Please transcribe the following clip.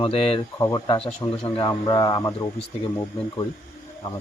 আমাদের খবরটা আসার সঙ্গে সঙ্গে আমরা আমাদের অফিস থেকে মুভমেন্ট করি।